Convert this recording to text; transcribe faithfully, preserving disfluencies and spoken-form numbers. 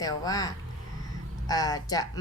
แต่ว่า จะ